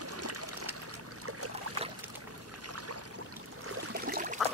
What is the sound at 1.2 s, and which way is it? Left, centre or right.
Boat, right.